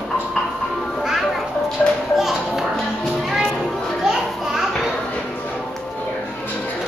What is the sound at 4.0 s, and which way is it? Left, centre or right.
Children playing, centre.